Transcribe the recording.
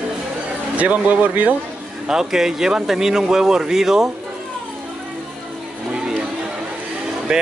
¿Llevan huevo hervido? Ah, ok, llevan también un huevo hervido. Muy bien.